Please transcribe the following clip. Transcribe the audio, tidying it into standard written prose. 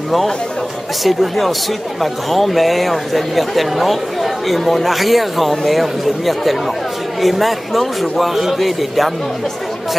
C'est devenu ensuite ma grand-mère vous admire tellement et mon arrière-grand-mère vous admire tellement. Et maintenant, je vois arriver des dames très